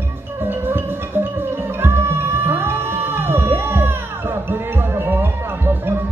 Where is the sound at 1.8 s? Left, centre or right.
Right.